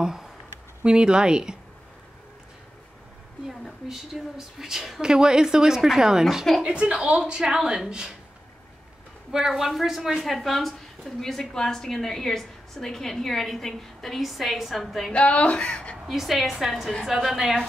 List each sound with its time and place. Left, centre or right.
0.0 s a woman's voice: centre
3.9 s speech: centre
5.0 s speech: centre
6.6 s a woman's voice: right
9.3 s a woman's voice: centre
15.1 s speech: left
16.1 s a woman's voice: centre